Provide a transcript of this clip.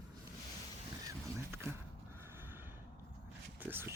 Ось монетка. Це.